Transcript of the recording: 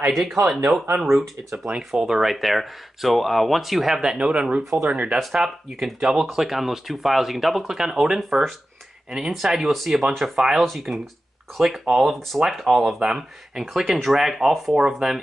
I did call it Note Unroot. It's a blank folder right there. So once you have that Note Unroot folder on your desktop, you can double click on those two files. You can double click on Odin first, and inside you will see a bunch of files. You can select all of them, and click and drag all four of them